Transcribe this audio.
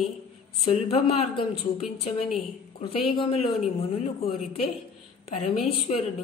సులభ మార్గం చూపించమని కృతయుగములోని మునులు కోరితే పరమేశ్వరుడు.